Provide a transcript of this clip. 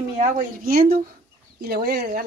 Mi agua hirviendo y le voy a agregar.